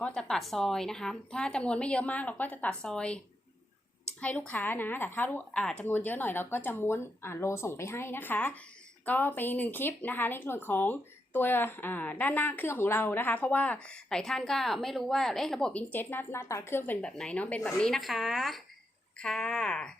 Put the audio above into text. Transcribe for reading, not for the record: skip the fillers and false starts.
ก็จะตัดซอยนะคะ ถ้าจำนวนไม่เยอะมากเราก็จะตัดซอย ให้ลูกค้านะ แต่ถ้าลูกจำนวนเยอะหน่อยเราก็จะม้วนโลส่งไปให้นะคะ ก็เป็นอีกหนึ่งคลิปนะคะในส่วนของตัว ด้านหน้าเครื่องของเรานะคะ เพราะว่าหลายท่านก็ไม่รู้ว่าเอ๊ะระบบ inkjet หน้าตาเครื่องเป็นแบบไหนเนาะเป็นแบบนี้นะคะ ค่ะ